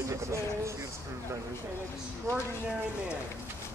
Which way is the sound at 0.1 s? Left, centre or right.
Right.